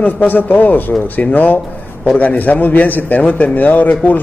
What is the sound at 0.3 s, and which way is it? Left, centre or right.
Speech, left.